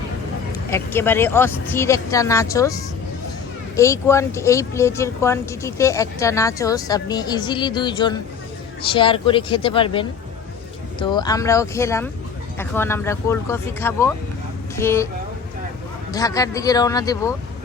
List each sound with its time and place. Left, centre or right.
0.7 s speech: centre
3.8 s speech: centre
16.1 s speech: centre